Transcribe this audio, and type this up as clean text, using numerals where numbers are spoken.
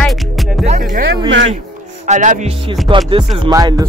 And this is me. I love you, Chiskop. This is mine. This.